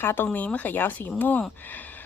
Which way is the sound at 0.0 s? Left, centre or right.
Centre.